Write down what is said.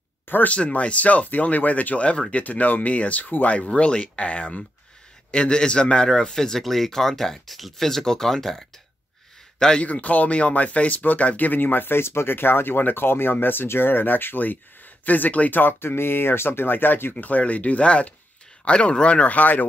person myself, the only way that you'll ever get to know me as who I really am is a matter of physical contact. Now, you can call me on my Facebook. I've given you my Facebook account. You want to call me on Messenger and actually physically talk to me or something like that, you can clearly do that. I don't run or hide away.